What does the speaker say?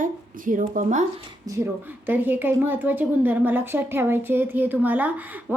0, 0. तर हे काही महत्त्वाचे गुणधर्म लक्षात ठेवायचे आहेत, हे तुम्हाला.